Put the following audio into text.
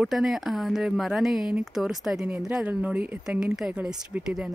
ತೋಟನೇ ಅಂದರೆ ಮರನೇ ಏನಕ್ಕೆ ತೋರಿಸ್ತಾ ಇದ್ದೀನಿ ಅಂದರೆ ಅದರಲ್ಲಿ ನೋಡಿ ತೆಂಗಿನಕಾಯಿಗಳು ಎಷ್ಟು ಬಿಟ್ಟಿದೆ.